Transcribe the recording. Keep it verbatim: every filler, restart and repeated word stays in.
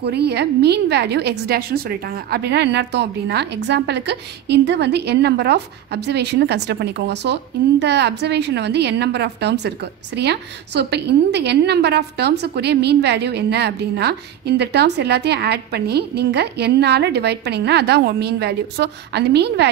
உரிய mean value X டேஷ்னு சொல்லிட்டாங்க. அப்படின்னா என்ன அர்த்தம் அப்படின்னா, எக்ஸாம்பிளுக்கு இது வந்து என் number of observation consider பண்ணிக்கோங்க. ஸோ இந்த அப்சர்வேஷனை வந்து என் number of terms இருக்குது, சரியா? ஸோ இப்போ இந்த என் நம்பர் ஆஃப் டேர்ம்ஸுக்குரிய மீன் வேல்யூ என்ன அப்படின்னா, இந்த டேர்ம்ஸ் எல்லாத்தையும் ஆட் பண்ணி நீங்கள் என்னால் டிவைட் பண்ணிங்கன்னா அதான் உங்கள் mean value. So அந்த மீன் வேல்யூ.